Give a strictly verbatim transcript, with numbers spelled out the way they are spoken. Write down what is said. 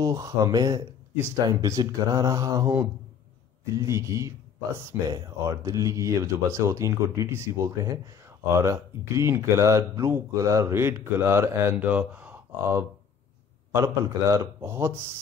मैं इस time visit करा रहा हूँ दिल्ली की बस में, और दिल्ली की ये जो बसें होती हैं इनको D T C बोलते हैं। और green colour, blue colour, red colour and purple colour बहुत।